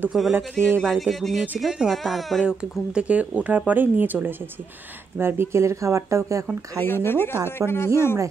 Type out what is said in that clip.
দুপুরবেলা খেয়ে বাড়িতে ঘুমিয়েছিল তো, আর তারপরে ওকে ঘুম থেকে ওঠার পরেই নিয়ে চলে এসেছি। এবার বিকেলের খাবারটা ওকে এখন খাইয়ে নেব, তারপর নিয়ে আমরা।